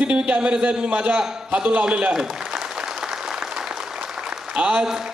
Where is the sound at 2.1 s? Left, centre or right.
Right.